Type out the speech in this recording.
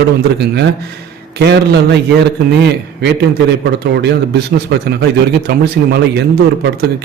வந்திருக்குங்க. கேரளாவில் ஏற்கனவே வேட்டையன் திரைப்படத்தோடைய அந்த பிஸ்னஸ் பார்த்தீங்கன்னாக்கா இது வரைக்கும் தமிழ் சினிமாவில் எந்த ஒரு படத்துக்கும்.